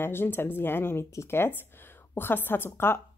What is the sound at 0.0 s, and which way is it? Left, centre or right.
A woman's voice, left.